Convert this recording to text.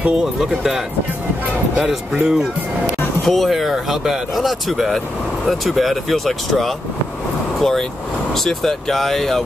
Pool, and look at that. That is blue. Pool hair, how bad? Oh, not too bad. Not too bad. It feels like straw. Chlorine. See if that guy